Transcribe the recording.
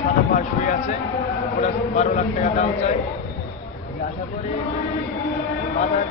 সাদা পাড় শুয়ে আছে, ওরা 12 লাখ টাকা দাম চাই। আশা করি বাজার।